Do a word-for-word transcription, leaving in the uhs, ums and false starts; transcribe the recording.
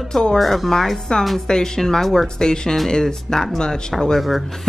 Tour of my sewing station, my workstation is not much, however.